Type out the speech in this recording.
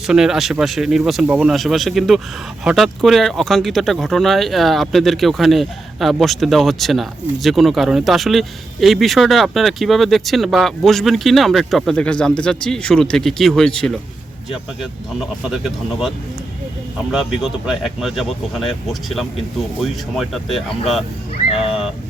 নির্বাচনের আশেপাশে, নির্বাচন ভবনের আশেপাশে, কিন্তু হঠাৎ করে অকাঙ্ক্ষিত একটা ঘটনায় আপনাদেরকে ওখানে বসতে দেওয়া হচ্ছে না যে কোনো কারণে। তো আসলে এই বিষয়টা আপনারা কিভাবে দেখছেন বা বসবেন কি না, আমরা একটু আপনাদের কাছে জানতে চাচ্ছি শুরু থেকে কি হয়েছিল। জি, আপনাদেরকে ধন্যবাদ। আমরা বিগত প্রায় এক মাস যাবৎ ওখানে বসছিলাম, কিন্তু ওই সময়টাতে আমরা